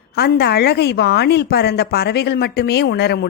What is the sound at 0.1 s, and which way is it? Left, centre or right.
A woman's voice, left.